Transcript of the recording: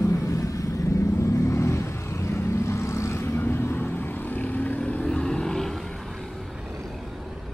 (no speech)